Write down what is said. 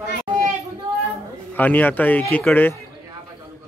आणि आता एकीकडे.